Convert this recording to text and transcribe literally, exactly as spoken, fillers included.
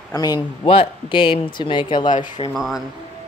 I mean, what game to make a live stream on.